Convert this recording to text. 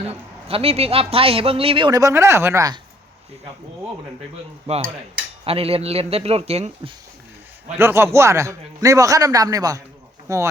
คันมีปิกอัพไทยให้เบิ่งรีวิวให้เบิ่งกันเด้อเพิ่นว่า ปิกอัพ โอ้ มื้อนั้นไปเบิ่ง บ่ บ่ได้ อันนี้เล่นแต่เป็นรถเก๋ง รถครอบครัวน่ะ นี่บ่ คันดำๆ นี่บ่ โอ้